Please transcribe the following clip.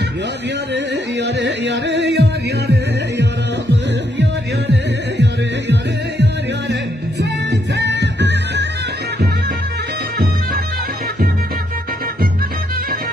Yar yare yare yare yar yare yaramı yar yare yare yare yar yare.